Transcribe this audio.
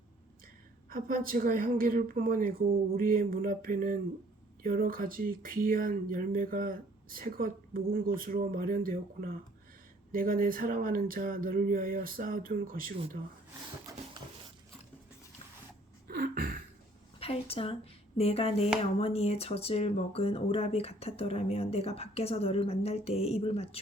합환채가 향기를 뿜어내고 우리의 문 앞에는 여러 가지 귀한 열매가 새것 묵은 것으로 마련되었구나. 내가 내 사랑하는 자 너를 위하여 쌓아둔 것이로다. 8장. 네가 네 어머니의 젖을 먹은 오라비 같았더라면 내가 밖에서 너를 만날 때에 입을 맞추.